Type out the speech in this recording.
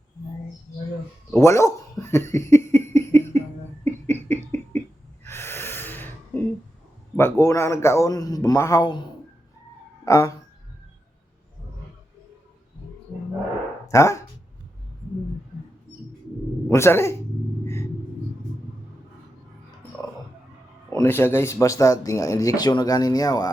Walo. Bago na nagkaon, bumahaw. Ah. Ha? Unsa ni? Una siya guys, basta tinga injection na gani niya.